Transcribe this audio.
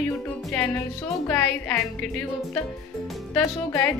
YouTube channel. So guys, I am Kitty Gupta. So guys,